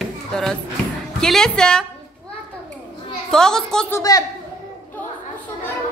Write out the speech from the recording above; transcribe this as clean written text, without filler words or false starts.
Дұрыс. Келесі. 9 қосу 1.